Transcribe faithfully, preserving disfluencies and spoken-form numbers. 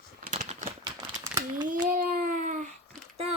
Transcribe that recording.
Iya, kita.